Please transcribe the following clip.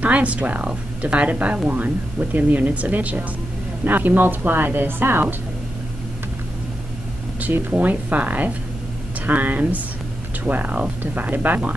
Times 12 divided by 1 with the units of inches. Now if you multiply this out, 2.5 times 12 divided by 1.